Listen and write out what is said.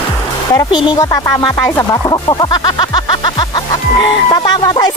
Pero feeling ko tatama tayo sa bato. Tatama tayo.